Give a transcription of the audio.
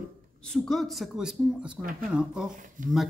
Sukkot, ça correspond à ce qu'on appelle un Or.